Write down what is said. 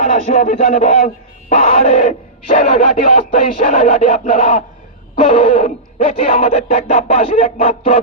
তল্লাশি অভিযান এবং পাহাড়ে সেনাঘাঁটি, অস্থায়ী সেনাঘাঁটি আপনারা করুন। এটি আমাদের টেকনাফবাসীর একমাত্র।